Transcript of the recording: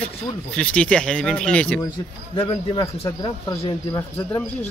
في الافتتاح يعني بين حليتو. دابا ندي معاه 5 دراهم، الخرجه ندي معاه 5 دراهم ماشي.